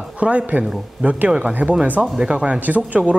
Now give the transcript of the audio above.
후라이팬으로 몇 개월간 해보면서 내가 과연 지속적으로